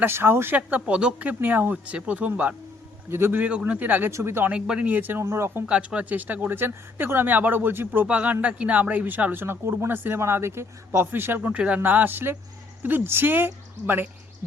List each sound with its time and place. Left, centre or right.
0.0 s speech: right
0.5 s speech: centre
3.1 s speech: right
3.4 s speech: centre
4.1 s speech: right
4.5 s speech: centre
4.9 s speech: right
5.2 s speech: right
5.6 s speech: centre; by 8.0 s right
8.0 s speech: centre